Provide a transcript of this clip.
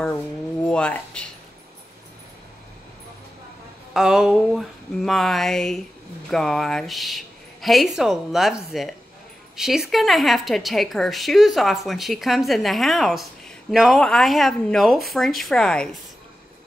Or what? Oh my gosh. Hazel loves it. She's going to have to take her shoes off when she comes in the house. No, I have no French fries.